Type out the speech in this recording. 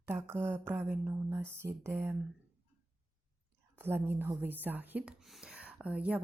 Так, правильно у нас іде фламінговий захід. Я